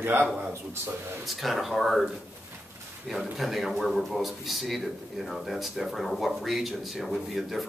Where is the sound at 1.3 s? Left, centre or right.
Centre.